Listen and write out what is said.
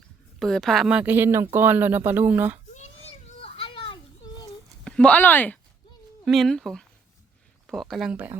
เปิดผ้ามาก็เห็นน้องกรแล้วเนาะปะลุงเนาะ บ่อร่อย มิ้นโห พ่อกำลังไปเอา